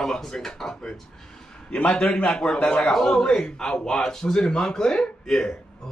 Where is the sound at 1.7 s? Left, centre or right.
Left.